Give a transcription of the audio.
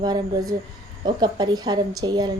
వారం రోజు ఒక పరిహారం చేయాలని.